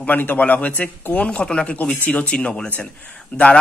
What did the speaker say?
অপমানিত বলা হয়েছে? কোন ঘটনাকে কবি চিরচিহ্ন বলেছেন? দারা।